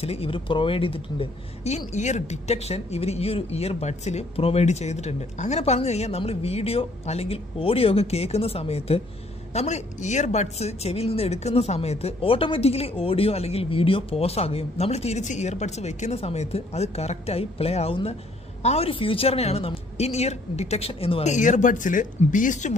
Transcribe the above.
ഇവർ പ്രൊവൈഡ് ചെയ്തിട്ടുണ്ട്. In year detection ഇവർ ഈ ഒരു ഇയർ ബഡ്സിൽ പ്രൊവൈഡ് ചെയ്തിട്ടുണ്ട്. അങ്ങനെ പറഞ്ഞു കഴിഞ്ഞാൽ നമ്മൾ വീഡിയോ അല്ലെങ്കിൽ ഓഡിയോ ഒക്കെ കേൾക്കുന്ന സമയത്ത് നമ്മൾ ഇയർ ബഡ്സ് ചെവിയിൽ നിന്ന് എടുക്കുന്ന സമയത്ത് ഓട്ടോമാറ്റിക്കലി ഓഡിയോ അല്ലെങ്കിൽ വീഡിയോ പോസ് ആകുകയും നമ്മൾ തിരിച്ച് ഇയർ ബഡ്സ് വെക്കുന്ന സമയത്ത് അത് കറക്റ്റായി പ്ലേ ആവുന്ന ആ ഒരു ഫ്യൂച്ചറിനെയാണ് നമ്മൾ in year detection എന്ന് പറയുന്നത്. Year ബഡ്സിൽ beast.